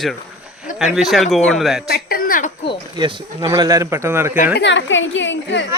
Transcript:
And we shall go on that. പെട്ടെന്ന് നടക്കുവോ? Yes, നമ്മളെല്ലാവരും പെട്ടെന്ന് നടക്കുകയാണ്. പെട്ടെന്ന് നടക്ക. എനിക്ക്.